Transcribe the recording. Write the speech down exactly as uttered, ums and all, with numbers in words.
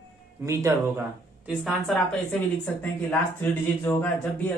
Metre होगा। तो इसका आंसर आप ऐसे भी लिख सकते हैं कि last three digit जो होगा, जब भी।